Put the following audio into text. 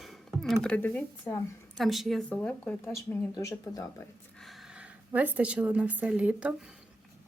Придивіться, там ще є з оливкою, теж мені дуже подобається. Вистачило на все літо.